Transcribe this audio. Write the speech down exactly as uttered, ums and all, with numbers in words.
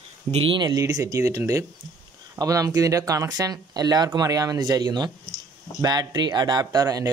Green L E D set ചെയ്തിട്ടുണ്ട്. അപ്പോൾ നമുക്കിതിന്റെ connection എല്ലാവർക്കും അറിയാമെന്ന് വിചാരിക്കുന്നു. ബാറ്ററി അഡാപ്റ്റർ എന്റെ.